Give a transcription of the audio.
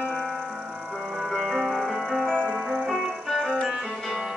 (no speech)